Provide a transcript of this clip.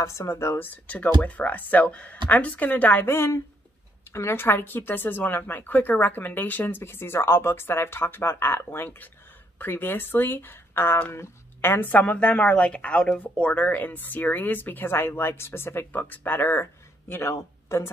Some of those to go with for us. So I'm just going to dive in. I'm going to try to keep this as one of my quicker recommendations because these are all books that I've talked about at length previously. And some of them are like out of order in series because I like specific books better, you know, than